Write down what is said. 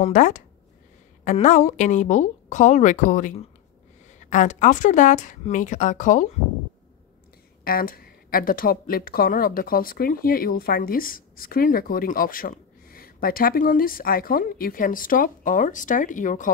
On that, and now enable call recording, and after that make a call. And at the top left corner of the call screen, here you will find this screen recording option. By tapping on this icon, you can stop or start your call.